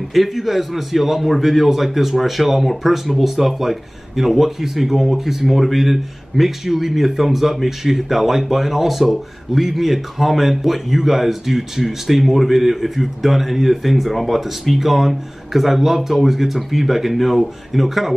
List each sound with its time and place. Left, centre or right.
0.1 s a man's voice: centre